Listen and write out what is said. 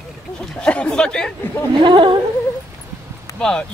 一つだけ。まあ。